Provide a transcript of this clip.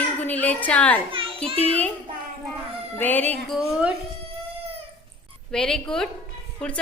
3 गुणिले 4 किती? Very good, very good. पुढचं.